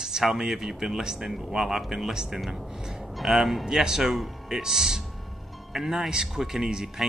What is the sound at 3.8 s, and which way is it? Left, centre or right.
Speech, right.